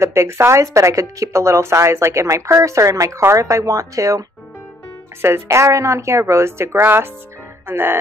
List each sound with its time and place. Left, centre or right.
0.0 s speech: right
5.2 s a woman's voice: right
6.8 s music: right